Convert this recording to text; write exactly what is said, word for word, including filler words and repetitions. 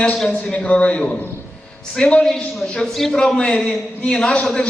Мешканці мікрорайону. Символічно, що в ці травневі дні наша держава.